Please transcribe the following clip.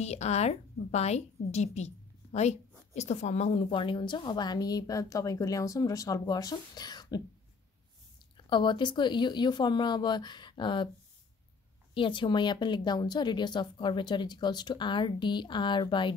Dr by dP है। यस्तो फर्ममा हुनुपर्ने हुन्छ। अब हामी यही तपाईँको ल्याउँछौँ र सल्भ गर्छौँ। अब त्यसको यो फर्ममा अब यहाँ छेउमा यहाँ पनि लेख्दा हुन्छ, radius of curvature is equals to R dr by।